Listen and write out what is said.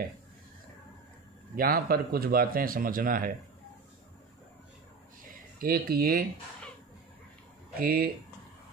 यहाँ पर कुछ बातें समझना है। एक ये कि।